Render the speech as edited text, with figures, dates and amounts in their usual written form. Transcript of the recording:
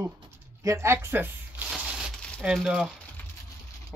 Get access. And